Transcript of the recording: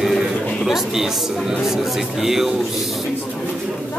Prostii, să zic eu.